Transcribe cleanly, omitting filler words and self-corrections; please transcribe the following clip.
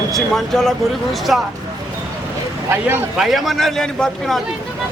మంచి మంచోళ్ళ గురి కూస్తా. భయం భయం అన్నది లేని బతుకు నాది.